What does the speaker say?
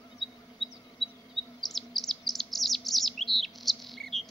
(no speech)